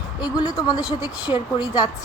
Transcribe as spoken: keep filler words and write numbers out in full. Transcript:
এগুলো তোমাদের সাথে শেয়ার করেই যাচ্ছি।